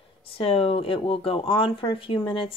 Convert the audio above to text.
So it will go on for a few minutes.